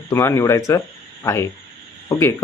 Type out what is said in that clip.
तुम्हाला निवडायचं आहे. ओके.